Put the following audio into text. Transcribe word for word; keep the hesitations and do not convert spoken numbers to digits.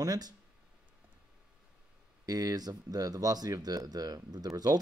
Is the, the velocity of the, the, the resulting.